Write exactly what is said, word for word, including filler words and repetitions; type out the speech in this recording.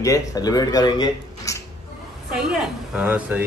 Celebrate करेंगे। सही है। हाँ सही।